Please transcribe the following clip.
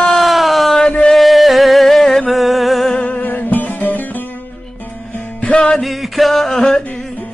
من کانی کانی.